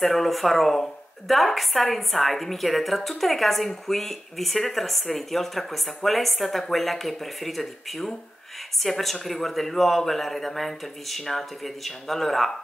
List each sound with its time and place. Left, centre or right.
0.0 s speech: centre